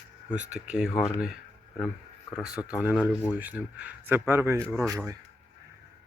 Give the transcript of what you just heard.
Ось такий гарний. Прям красота, не налюбуюсь ним. Це перший врожай.